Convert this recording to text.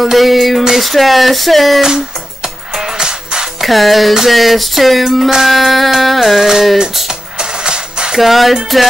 Leave me stressing, 'cause it's too much. God.